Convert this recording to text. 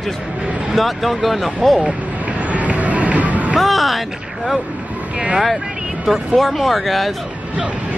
Just not don't go in the hole. Come on! Oh. All right, four more, guys.